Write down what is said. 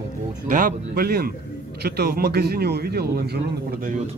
Да, блин, что-то в магазине увидел, лонжероны продают.